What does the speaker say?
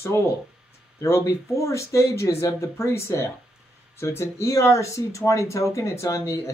Sold. There will be 4 stages of the pre-sale. So it's an ERC20 token. It's on the